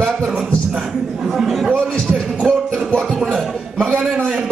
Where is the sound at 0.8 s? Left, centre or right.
Centre.